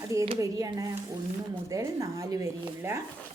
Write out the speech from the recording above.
അത് ഏത് വരിയാണ്? 1 മുതൽ 4 വരെയുള്ള.